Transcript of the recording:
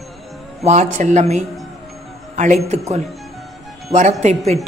வா செல்லமே, அழைத்துக்கொள். வரத்தை பெற்று.